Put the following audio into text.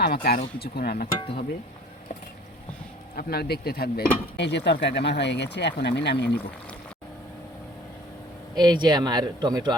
আমাকে আরও কিছুক্ষণ রান্না করতে হবে, আপনারা দেখতে থাকবেন। এই যে তরকারিটা আমার হয়ে গেছে, এখন আমি নামিয়ে নিব। এই যে আমার টমেটো।